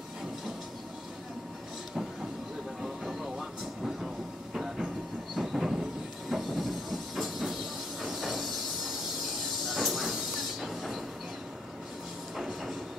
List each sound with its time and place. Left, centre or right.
2.8 s train: centre
12.4 s train: centre